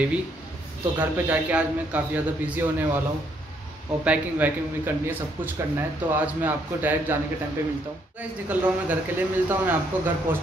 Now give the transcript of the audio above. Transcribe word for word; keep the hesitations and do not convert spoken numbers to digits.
देवी। तो घर पे जाके आज मैं काफ़ी ज़्यादा बिजी होने वाला हूँ और पैकिंग वैकिंग भी करनी है, सब कुछ करना है। तो आज मैं आपको डायरेक्ट जाने के टाइम पे मिलता हूँ। गाइस निकल रहा हूँ मैं घर के लिए, मिलता हूँ मैं आपको घर पहुँच।